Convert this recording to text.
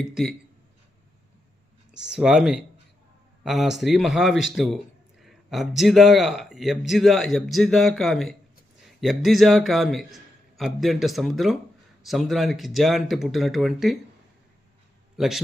వ్యక్తి స్వామి ఆ శ్రీ మహావిష్ణువు అబ్జిదాకామి, యబ్దిజాకామి, అబ్ది అంటే సముద్రం, సముద్రానికి జ అంటే పుట్టినటువంటి లక్ష్మీ.